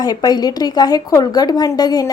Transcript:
आहे. पहिली ट्रिक आहे खोलगट भांडं घेणं.